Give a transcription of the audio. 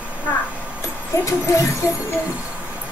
Nej. Hypocrite, hypocrite.